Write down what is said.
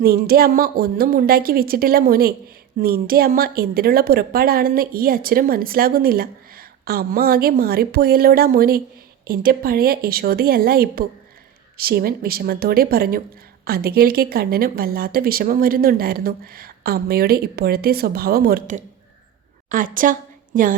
നിന്റെ അമ്മ ഒന്നും ഉണ്ടാക്കി വെച്ചിട്ടില്ല മോനെ. നിന്റെ അമ്മ എന്തിനുള്ള പുറപ്പാടാണെന്ന് ഈ അച്ഛനും മനസ്സിലാകുന്നില്ല. അമ്മ ആകെ മാറിപ്പോയല്ലോടാ മോനെ. എന്റെ പഴയ യശോദയല്ല ഇപ്പോൾ. ശിവൻ വിഷമത്തോടെ പറഞ്ഞു. അത് കേൾക്കെ കണ്ണനും വല്ലാത്ത വിഷമം വരുന്നുണ്ടായിരുന്നു അമ്മയുടെ ഇപ്പോഴത്തെ സ്വഭാവമോർത്ത്. അച്ഛാ, ഞാൻ.